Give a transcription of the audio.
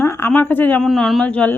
আমার কাছে যেমন নর্মাল জল।